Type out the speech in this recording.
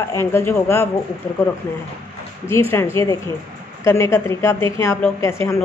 Angle जो होगा वो ऊपर को रखना है। जी फ्रेंड्स, ये देखें करने का तरीका आप देखें आप लोग कैसे हम लोग।